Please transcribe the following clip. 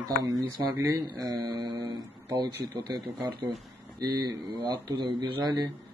Там не смогли получить вот эту карту и оттуда убежали.